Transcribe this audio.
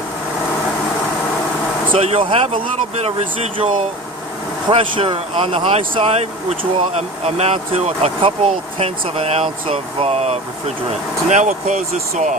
So you'll have a little bit of residual pressure on the high side, which will amount to a couple tenths of an ounce of refrigerant. So now we'll close this off.